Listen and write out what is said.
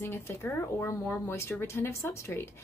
A thicker or more moisture retentive substrate.